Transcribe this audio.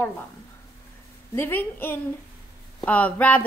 Living in rather.